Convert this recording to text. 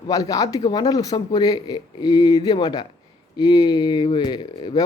వాళ్ళకి ఆర్థిక వనరులు సమకూరే ఇది అన్నమాట. ఈ.